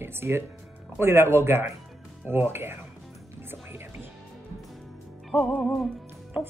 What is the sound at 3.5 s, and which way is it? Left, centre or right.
Music, right.